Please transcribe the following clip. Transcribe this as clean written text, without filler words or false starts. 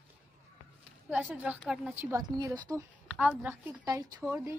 वैसे दरख्त काटना अच्छी बात नहीं है दोस्तों, आप दरख्त की कटाई छोड़ दें।